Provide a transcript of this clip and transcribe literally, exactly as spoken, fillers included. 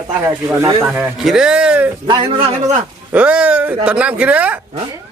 কিরে? তোর নাম কিরে?